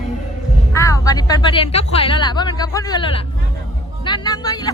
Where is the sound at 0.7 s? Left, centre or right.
Centre.